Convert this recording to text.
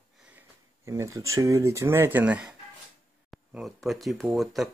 Ими тут шевелить вмятины. Вот по типу вот так.